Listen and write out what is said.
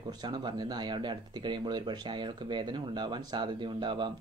കുറിച്ചാണ് പറഞ്ഞത്. അയാളുടെ അടുത്തെത്തി കഴിയുമ്പോൾ ഒരു പക്ഷേ അയാൾക്ക് വേദന ഉണ്ടാവാൻ സാധ്യതയുണ്ടാവാം.